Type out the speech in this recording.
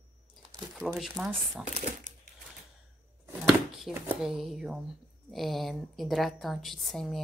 E flor de maçã. Aqui veio hidratante de 100 ml.